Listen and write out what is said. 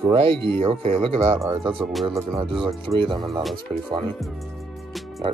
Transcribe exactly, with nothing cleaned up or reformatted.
Scraggy. Okay, look at that art. That's a weird looking art. There's like three of them in that. That's pretty funny. All right.